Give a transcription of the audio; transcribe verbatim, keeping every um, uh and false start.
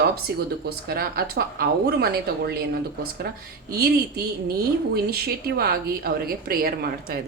Job ಸಿಗೋದಕ್ಕೋಸ್ಕರ ಅಥವಾ ಅವ್ರ ಮನೆ ತಗೊಳ್ಳಿ ಅನ್ನೋದಕ್ಕೋಸ್ಕರ ಈ ರೀತಿ ನೀವು ಇನಿಷಿಯೇಟಿವ್ ಆಗಿ ಅವರಿಗೆ ಪ್ರೇಯರ್ ಮಾಡ್ತಾ ಇದ್ದೀರಾ.